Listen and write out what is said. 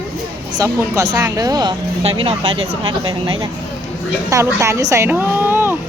เสาปูนก่อสร้างเด้อไปพี่น้องไปเดี๋ยวสิพาเข้าไปทางไหนจ้ะ เตาลูกตาลอยู่ใส่เนาะ